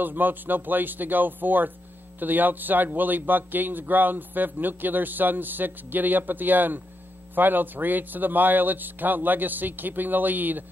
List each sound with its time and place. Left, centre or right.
0.0 s speech: right